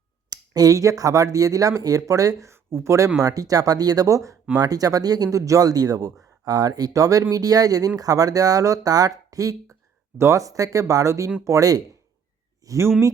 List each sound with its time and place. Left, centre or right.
0.3 s speech: right
2.5 s speech: right
3.2 s speech: right
4.5 s speech: right